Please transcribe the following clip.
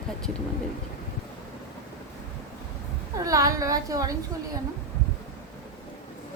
দেখাচ্ছি তোমাদেরকে। আর লাল আছে, অরেঞ্জ করলি কেন?